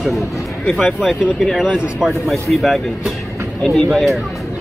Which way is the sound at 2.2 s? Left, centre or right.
Centre.